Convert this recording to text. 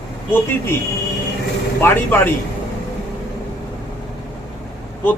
প্রতিটি বাড়ি বাড়ি।